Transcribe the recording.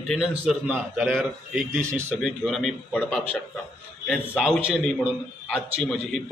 Maintenance जर ना जाल्यार एक दीस ही सगळीं घेवन आमी पडपाक शकता. हें जावचें न्ही म्हणून आजची म्हजी ही.